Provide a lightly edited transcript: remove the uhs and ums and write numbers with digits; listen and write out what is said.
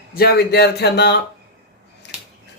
ज्या विद्यार्थ्यांना.